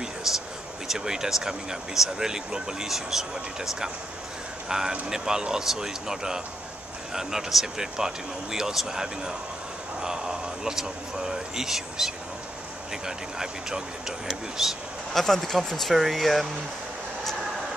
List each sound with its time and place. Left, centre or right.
0.3 s speech: centre
15.2 s speech: centre